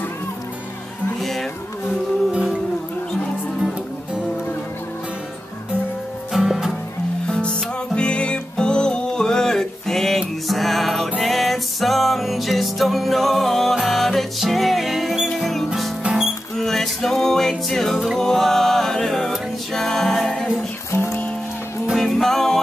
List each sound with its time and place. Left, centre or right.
1.2 s insect: centre
6.3 s music: centre
7.2 s music: centre
16.0 s music: centre
16.5 s music: centre
20.9 s music: left
21.9 s music: centre